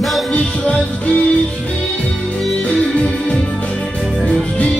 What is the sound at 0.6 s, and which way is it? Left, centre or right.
Music, left.